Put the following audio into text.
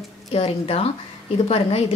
Earring தான். இது பாருங்கள். இது.